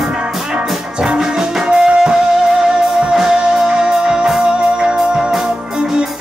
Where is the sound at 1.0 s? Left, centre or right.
Centre.